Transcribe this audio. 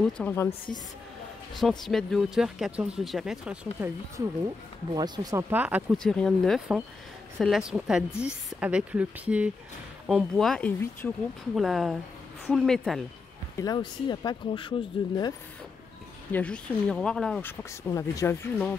Haute, hein, 26 cm de hauteur, 14 de diamètre, elles sont à 8 €. Bon, elles sont sympas. À côté, rien de neuf, hein. Celles-là sont à 10 avec le pied en bois et 8 € pour la full métal. Et là aussi, il n'y a pas grand-chose de neuf. Il y a juste ce miroir là, je crois qu'on l'avait déjà vu, non?